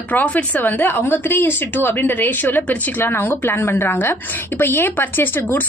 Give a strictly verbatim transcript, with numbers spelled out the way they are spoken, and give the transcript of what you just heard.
ப்ராஃபிட்ஸை வந்து அவங்க three is two அப்படின்ற ரேஷியோல பிரிச்சுக்கலாம்னு அவங்க பிளான் பண்றாங்க. இப்போ ஏ பர்ச்சேஸ்டு கூட்ஸ்.